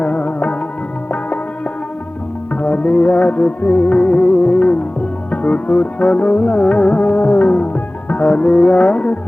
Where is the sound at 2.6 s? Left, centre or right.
Left.